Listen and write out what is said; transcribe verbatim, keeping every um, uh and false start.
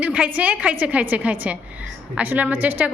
খাইছে খাইছে খাইছে খাইছে। আসলে আমরা চেষ্টা।